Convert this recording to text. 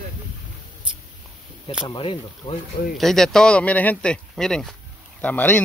De tamarindo. Hoy. Hay de todo, miren, gente, miren. Tamarindo.